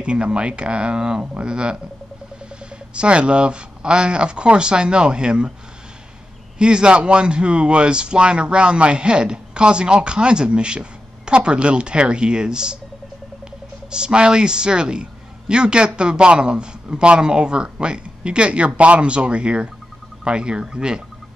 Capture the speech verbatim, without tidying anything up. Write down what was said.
The mic. I don't know. What is that? Sorry, love. I, of course I know him. He's that one who was flying around my head, causing all kinds of mischief. Proper little terror he is. Smiley Surly. You get the bottom of bottom over. Wait, you get your bottoms over here. By here. There.